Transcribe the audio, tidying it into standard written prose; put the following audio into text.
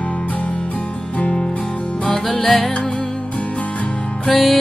Motherland.